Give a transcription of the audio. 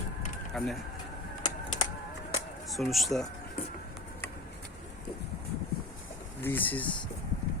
Hani sonuçta dilsiz.